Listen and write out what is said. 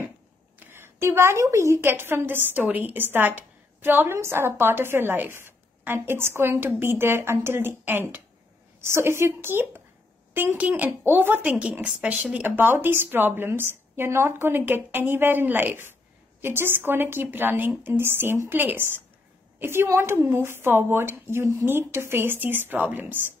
The value we get from this story is that problems are a part of your life and it's going to be there until the end. So if you keep thinking and overthinking, especially about these problems, you're not going to get anywhere in life. You're just going to keep running in the same place. If you want to move forward, you need to face these problems.